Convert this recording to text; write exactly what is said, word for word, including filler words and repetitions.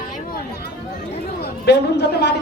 Balloon যাতে মাটি।